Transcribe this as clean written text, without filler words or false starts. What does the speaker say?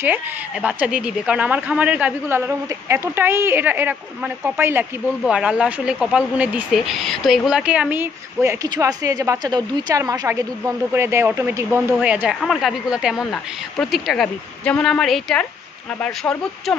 বাচ্চা দিয়ে দিবে। কারণ আমার খামারের গাভীগুলো আল্লাহর রহমতে এতটাই এরা মানে কপাইলা কি বলবো, আর আল্লাহ আসলে কপাল গুনে দিছে। তো এগুলাকে আমি ওই কিছু আছে যে বাচ্চা দেওয়া 2-4 মাস আগে দুধ বন্ধ করে দেয়, অটোমেটিক বন্ধ হয়ে যায়। আমার গাভীগুলো তেমন না, প্রত্যেকটা গাভী যেমন আমার এইটার আবার সর্বোচ্চ।